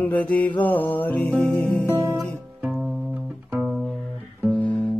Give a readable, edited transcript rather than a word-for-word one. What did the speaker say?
به دیواری.